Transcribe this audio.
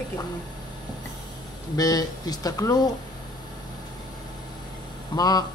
תסתכלו מה.